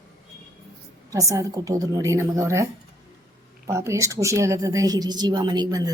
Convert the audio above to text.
ಪ್ರಸಾದ ಕೊಟ್ಟೋದ್ರು ನೋಡಿ ನಮಗವ್ರ. ಪಾಪ ಎಷ್ಟು ಖುಷಿ ಆಗತ್ತದ ಹಿರಿ ಜೀವ ಮನೆಗೆ ಬಂದದ.